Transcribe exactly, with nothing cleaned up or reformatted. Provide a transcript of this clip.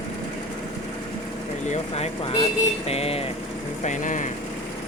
ไฟเลี้ยวซ้ายขวาแต่มีไฟหน้า